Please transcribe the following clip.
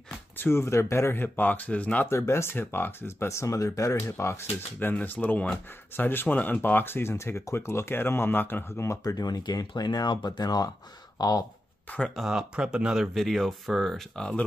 Two of their better hitboxes, not their best hitboxes, but some of their better hitboxes than this little one. So I just want to unbox these and take a quick look at them. I'm not going to hook them up or do any gameplay now, but then I'll prep another video for a little.